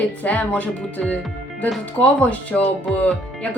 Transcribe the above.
Це може бути додатково, щоб якось.